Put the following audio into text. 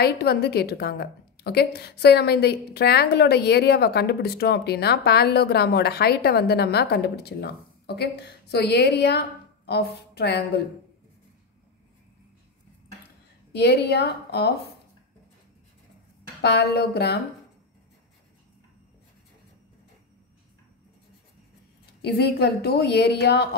Height வந்து கேட்டிருக்காங்க. Okay, so நம்ம இந்த ட்ரையாங்கிளோட ஏரியாவை கண்டுபிடிச்சிட்டோம் அப்படின்னா பேரலோகிராமோட ஹைட்டை வந்து நம்ம கண்டுபிடிச்சிடலாம். Okay, so area of triangle, area of parallelogram is equal to area